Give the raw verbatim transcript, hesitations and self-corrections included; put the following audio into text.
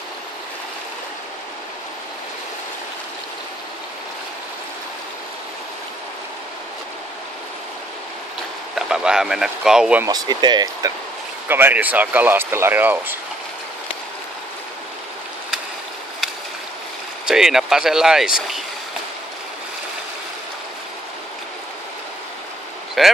Pitääpä vähän mennä kauemmas itse, että kaveri saa kalastella rauhassa. Siinäpä se läiski. Se.